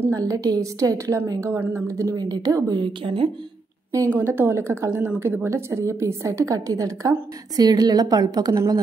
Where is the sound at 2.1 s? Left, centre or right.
Right.